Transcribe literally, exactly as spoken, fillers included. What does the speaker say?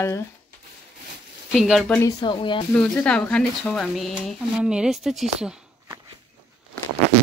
Finger पनि छ उहाँ। लु चाहिँ त अब खाने छौँ हामी। आमा, मेरो यस्तो चिसो।